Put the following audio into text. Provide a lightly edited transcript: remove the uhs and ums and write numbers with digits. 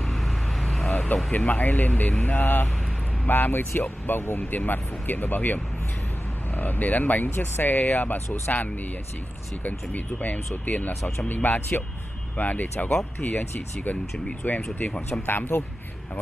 Tổng khuyến mãi lên đến 30 triệu, bao gồm tiền mặt, phụ kiện và bảo hiểm. Để lăn bánh chiếc xe bản số sàn thì anh chị chỉ cần chuẩn bị giúp em số tiền là 603 triệu. Và để trả góp thì anh chị chỉ cần chuẩn bị giúp em số tiền khoảng 180 thôi.